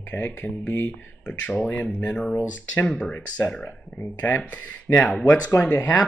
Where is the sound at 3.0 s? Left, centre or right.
Left.